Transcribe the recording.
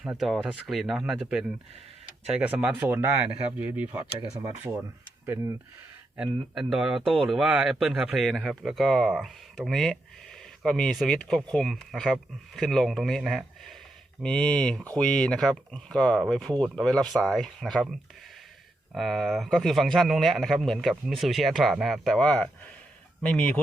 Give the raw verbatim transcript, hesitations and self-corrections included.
หน้าจอ touch screen เนาะน่าจะเป็น ใช้กับสมาร์ทโฟนได้นะครับ USB port ใช้กับสมาร์ทโฟน เป็น Android Auto หรือว่า Apple CarPlay นะครับ แล้วก็ตรงนี้ ก็มีสวิตช์ควบคุมนะครับ ขึ้นลงตรงนี้นะฮะ มีคุยนะครับ ก็ไว้พูดเอาไว้รับสายนะครับ อ่าก็คือฟังก์ชันตรงเนี้ยนะครับ เหมือนกับ Mitsubishi Attrage นะฮะแต่ว่า ไม่มี